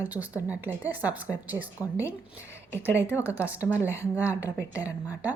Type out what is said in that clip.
చూస్తున్నట్లయితే సబ్స్క్రైబ్ చేసుకోండి. ఇక్కడైతే ఒక కస్టమర్ లెహంగా ఆర్డర్ పెట్టారనమాట.